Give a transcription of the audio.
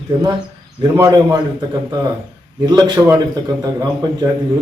ನಿರ್ಮಾಣ ಮಾಡಿರ್ತಕ್ಕಂಥ, ನಿರ್ಲಕ್ಷ್ಯ ಮಾಡಿರ್ತಕ್ಕಂಥ ಗ್ರಾಮ ಪಂಚಾಯತಿ.